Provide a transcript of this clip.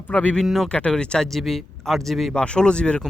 আপনারা বিভিন্ন category 4 GB, 8 GB বা 16 জিবি এরকম।